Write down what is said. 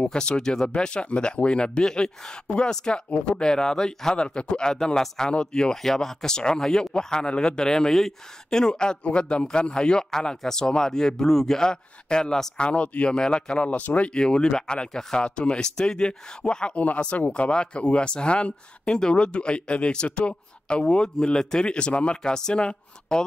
Uu ka soo jeedo beesha Madaxweyne Biixi. Ugaaska wuu ku dheeraaday hadalka ku aadan Laascaanood iyo waxyaabaha ka socon haya, waxaana laga dareemayey inuu aad uga damqan hayo calanka Soomaaliya ee buluuga ah ee Laascaanood iyo meelo kale la sulay iyo weliba calanka Khaatumo State. Waxa uuna asagu qabaa ka ugaas ahaan in dowladdu ay adeegsato awood milatari, islamarkaasina.